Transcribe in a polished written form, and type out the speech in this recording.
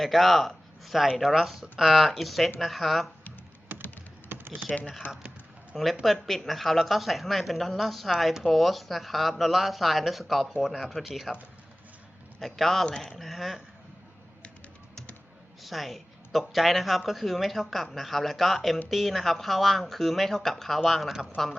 แล้วก็ใส่ dollar isset นะครับ isset นะครับวงเล็บเปิดปิดนะครับ แล้วก็ใส่ข้างในเป็น dollar sign post นะครับ dollar sign underscore post นะครับโทษทีครับ แล้วก็และนะฮะ ใส่ตกใจนะครับก็คือไม่เท่ากับนะครับ แล้วก็ empty นะครับ ค่าว่างคือไม่เท่ากับค่าว่างนะครับ ความหมาย